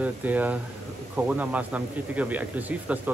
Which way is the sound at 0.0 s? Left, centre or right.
Centre.